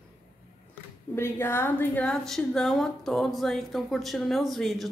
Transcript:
Obrigada e gratidão a todos aí que estão curtindo meus vídeos.